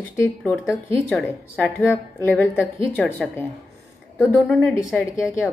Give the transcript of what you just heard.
60 floor तक ही चढ़े, 60वें level तक ही चढ़ सके। तो दोनों ने डिसाइड किया कि।